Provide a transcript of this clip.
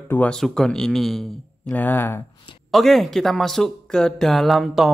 Kedua Sugon ini. Nah, oke, kita masuk ke dalam.